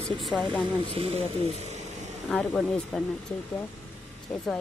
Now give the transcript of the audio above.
6 oil and 1 cement you have to use. 6 கொண்டு use பண்ண. ठीक है, 6 oil.